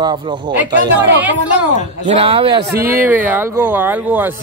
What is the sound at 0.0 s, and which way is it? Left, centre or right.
Speech, centre.